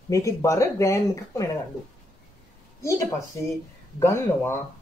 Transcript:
මේකේ බර ග්‍රෑම් එකක් මැනගන්න ඕනේ. ඊට පස්සේ ගන්නවා.